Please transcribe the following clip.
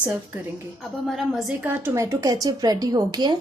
सर्व करेंगे। अब हमारा मज़े का tomato ketchup ready हो गया है।